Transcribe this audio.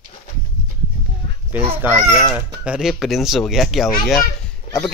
Prince कहाँ गया? अरे प्रिंस हो गया, क्या हो गया अब?